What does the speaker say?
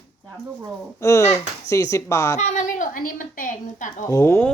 3 ลูกโล เออ 40 บาท ถ้ามันไม่หล่นอันนี้มันแตกหนูตัดออก โอ้